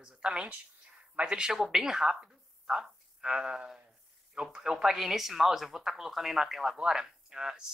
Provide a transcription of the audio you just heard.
Exatamente. Mas ele chegou bem rápido, tá? Eu paguei nesse mouse, eu vou estar colocando aí na tela agora,